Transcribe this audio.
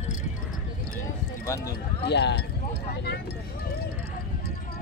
Di Bandung. Iya.